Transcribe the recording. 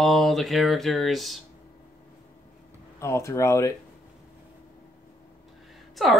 All the characters all throughout it. It's all